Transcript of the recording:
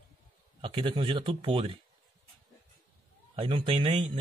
Aqui daqui uns dias tá tudo podre. Aí não tem nem.